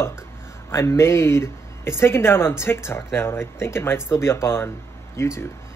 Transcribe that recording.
I made, it's taken down on TikTok now, and I think it might still be up on YouTube.